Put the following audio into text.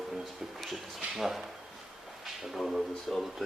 В принципі, включити світло. Я думаю, але то.